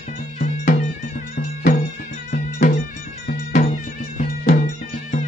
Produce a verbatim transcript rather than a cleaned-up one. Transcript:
(no speech)